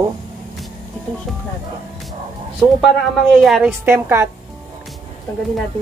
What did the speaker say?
Itusok natin. So, parang ang mangyayari, stem cut. Tanggalin natin.